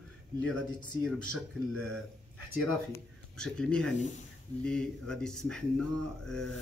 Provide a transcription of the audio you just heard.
اللي غادي تسير بشكل احترافي، بشكل مهني، اللي غادي تسمح لنا.